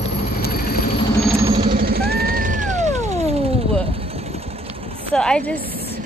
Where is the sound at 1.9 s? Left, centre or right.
Right.